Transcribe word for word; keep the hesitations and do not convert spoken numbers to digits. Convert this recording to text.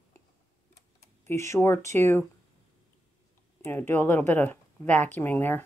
Be sure to, you know, do a little bit of vacuuming there.